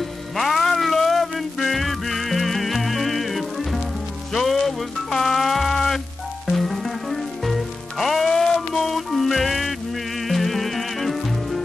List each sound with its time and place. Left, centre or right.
0.4 s music: centre